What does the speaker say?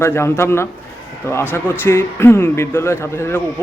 জানতাম না। তো আশা করছি বিদ্যালয়ের ছাত্রছাত্রীরা।